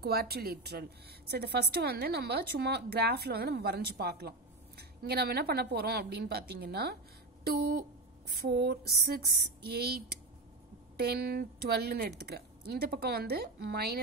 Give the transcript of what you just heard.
Quadrilateral. So இதை first வந்து நம்ம சும்மா கிராஃபில் வந்து நம்ம வரைஞ்சி பார்க்கலாம். இங்கே நம்ம என்ன பண்ண போகிறோம் அப்படின்னு பார்த்தீங்கன்னா 2, 4, 6, 8, 10, 12ன்னு எடுத்துக்கிறேன். இந்த பக்கம் வந்து